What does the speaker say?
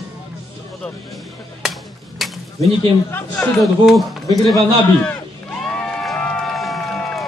Wynikiem 3-2 wygrywa Nabi.